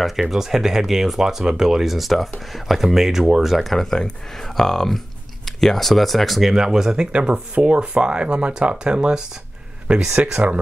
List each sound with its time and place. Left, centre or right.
0.0 s speech: centre
3.7 s speech: centre
6.5 s speech: centre
7.1 s speech: right